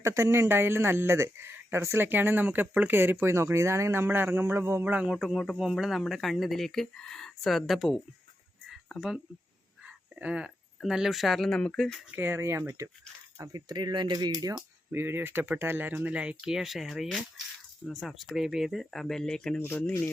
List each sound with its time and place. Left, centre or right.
0.0 s speech: right; by 5.2 s centre
5.2 s speech: centre
9.0 s speech: centre
9.8 s a sound: centre
10.8 s speech: centre
12.1 s speech: right
13.4 s speech: right
14.9 s speech: right
16.1 s speech: centre
19.5 s speech: left